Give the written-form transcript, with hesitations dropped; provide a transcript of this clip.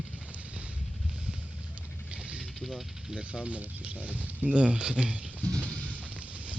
Туди, де Хаммера чи шарик. Да, Хаммер.